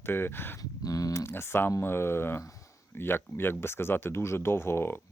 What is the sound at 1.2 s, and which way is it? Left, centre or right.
Speech, left.